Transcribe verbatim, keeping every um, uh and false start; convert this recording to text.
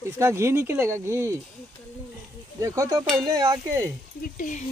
इसका घी निकलेगा, घी। देखो तो पहले आके।